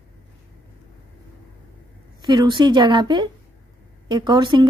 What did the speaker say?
फिर उसी जगह पे एक और सिंगल।